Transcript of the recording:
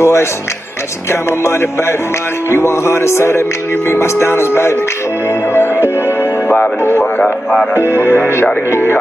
Situation. That's count my money, baby. You 100, so that mean you meet my standards, baby. Vibing the fuck out. Shout to keep.